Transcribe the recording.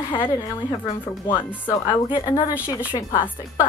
Ahead, and I only have room for one, so I will get another sheet of shrink plastic. But